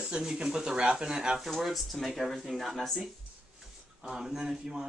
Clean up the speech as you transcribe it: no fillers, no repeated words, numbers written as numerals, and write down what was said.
Then you can put the wrap in it afterwards to make everything not messy. And then if you want.